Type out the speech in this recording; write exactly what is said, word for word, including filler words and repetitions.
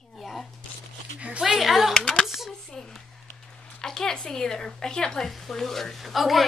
Yeah. Her Wait, I don't. I'm just gonna sing. I can't sing either. I can't play flute or Okay.